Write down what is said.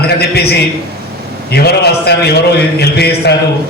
అందుకని చెప్పేసి ఎవరు వస్తారు, ఎవరు హెల్ప్ చేస్తారు.